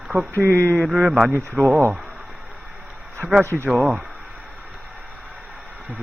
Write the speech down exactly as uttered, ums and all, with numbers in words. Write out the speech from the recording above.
커피를 많이 주로 사가시죠.